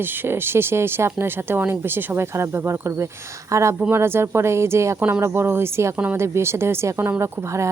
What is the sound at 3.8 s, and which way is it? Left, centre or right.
A woman's voice, right.